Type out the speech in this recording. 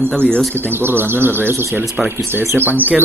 Videos que tengo rodando en las redes sociales para que ustedes sepan qué es